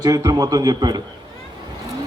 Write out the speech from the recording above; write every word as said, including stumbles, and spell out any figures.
చరిత్ర మొత్తం చెప్పాడు.